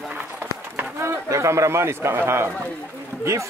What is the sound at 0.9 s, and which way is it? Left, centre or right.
Speech, right.